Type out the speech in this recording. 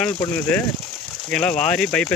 போட்டுங்குது ஓகேங்களா. வாரி பைபாஸ்.